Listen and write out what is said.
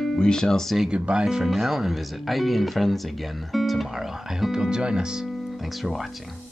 We shall say goodbye for now and visit Ivy and Friends again tomorrow. I hope you'll join us. Thanks for watching.